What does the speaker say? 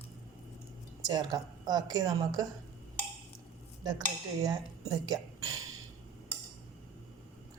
ചേർക്കാം. ബാക്കി നമുക്ക് ഡെക്കറേറ്റ് ചെയ്യാൻ വയ്ക്കാം.